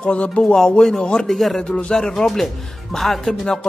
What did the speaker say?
Qodobo waaweyn oo hordhiga ra-iisul wasaare Roble maxaa kamid ah?